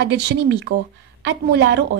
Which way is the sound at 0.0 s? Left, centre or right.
Right.